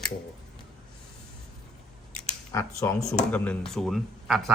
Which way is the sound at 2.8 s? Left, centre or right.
Centre.